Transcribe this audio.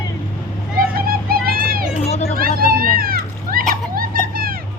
মজা করতে পারতেছি না।